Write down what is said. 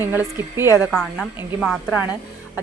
നിങ്ങൾ സ്കിപ്പ് ചെയ്യാതെ കാണണം, എങ്കിൽ മാത്രമാണ്.